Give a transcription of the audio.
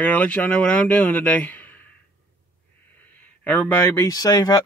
I gotta let y'all know what I'm doing today. Everybody be safe out.